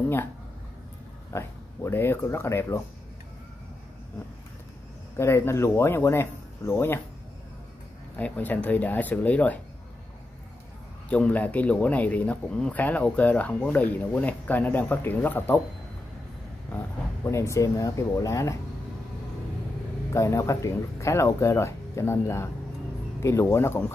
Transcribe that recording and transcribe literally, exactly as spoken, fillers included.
Nha. Đây, bộ đế rất là đẹp luôn. Cái đây nó lũa nha quý anh em, lũa nha. Đấy, bên Sanh Thi đã xử lý rồi. Chung là cái lũa này thì nó cũng khá là ok rồi, không vấn đề gì nữa quý anh em. Cây nó đang phát triển rất là tốt. Đó, quý anh em xem cái bộ lá này, cây nó phát triển khá là ok rồi, cho nên là cái lũa nó cũng.